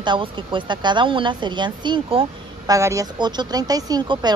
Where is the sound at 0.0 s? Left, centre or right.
Centre.